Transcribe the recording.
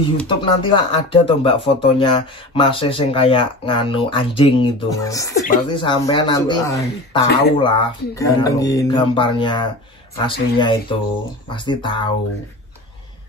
Di YouTube nanti lah ada tuh, Mbak, fotonya Mas yang kayak nganu anjing itu. Pasti sampai nanti tahu lah Ganteng gini. Gambarnya aslinya itu pasti tahu.